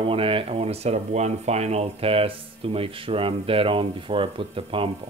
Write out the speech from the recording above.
I wanna set up one final test to make sure I'm dead on before I put the pump